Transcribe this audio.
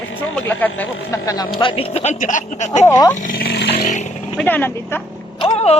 Gusto mo maglakad tayo papuntang Calamba dito ang daan natin. Oo. May daanan dito? Oo.